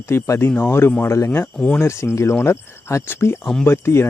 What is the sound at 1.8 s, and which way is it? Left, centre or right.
Speech, left.